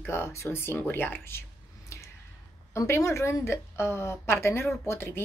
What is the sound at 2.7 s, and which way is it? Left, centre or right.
Speech, left.